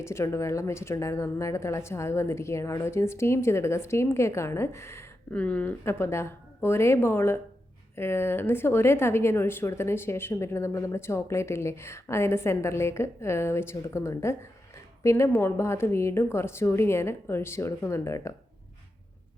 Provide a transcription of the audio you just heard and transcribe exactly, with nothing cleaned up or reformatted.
വെച്ചിട്ടുണ്ട്, വെള്ളം വെച്ചിട്ടുണ്ടായിരുന്നു. നന്നായിട്ട് തിളച്ചാവി വന്നിരിക്കുകയാണ്. അവിടെ വെച്ച് സ്റ്റീം ചെയ്തെടുക്കുക. സ്റ്റീം കേക്കാണ്. അപ്പോൾ ദാ ഒരേ ബോള് എന്ന് വെച്ചാൽ ഒരേ തവി ഞാൻ ഒഴിച്ചു കൊടുത്തതിന് ശേഷം പിന്നെ നമ്മൾ നമ്മുടെ ചോക്ലേറ്റ് ഇല്ലേ, അതിന്റെ സെൻറ്ററിലേക്ക് വെച്ച് കൊടുക്കുന്നുണ്ട്. പിന്നെ മോൾ ഭാഗത്ത് വീണ്ടും കുറച്ചുകൂടി ഞാൻ ഒഴിച്ചു കൊടുക്കുന്നുണ്ട് കേട്ടോ.